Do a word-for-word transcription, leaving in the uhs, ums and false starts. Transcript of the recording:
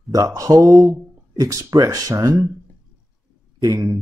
the whole expression in.